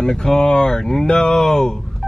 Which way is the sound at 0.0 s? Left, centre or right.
Centre.